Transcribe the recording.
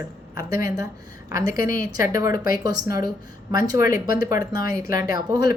అర్థమైందా? అందుకని చెడ్డవాడు పైకి వస్తున్నాడు, మంచివాళ్ళు ఇబ్బంది పడుతున్నామని ఇట్లాంటి అపోహలు.